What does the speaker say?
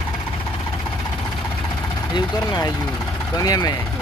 ये उतर ना है कनिया में।